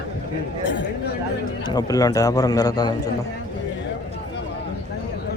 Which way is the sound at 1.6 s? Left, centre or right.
Centre.